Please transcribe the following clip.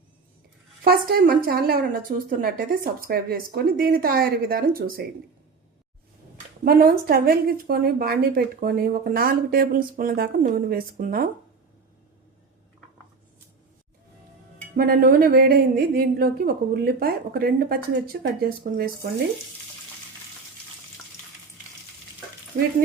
First time మన channel ఎవరైనా చూస్తున్నట్టయితే సబ్స్క్రైబ్ చేసుకొని దీని తయారీ విధానం చూసేయండి. మనం స్టవ్ వెలిగించుకొని బాండీ పెట్టుకొని ఒక 4 టేబుల్ స్పూన్ల దాకా నూనె వేసుకుందాం. మన నూనె వేడైంది. దీంట్లోకి ఒక ఉల్లిపాయ, ఒక 2 పచ్చిమిర్చి కట్ చేసుకొని వేసుకోండి. వీటిని